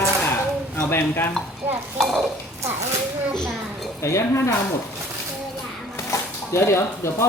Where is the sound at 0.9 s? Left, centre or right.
Left.